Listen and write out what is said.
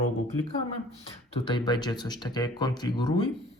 Rogu klikamy. Tutaj będzie coś takiego jak konfiguruj.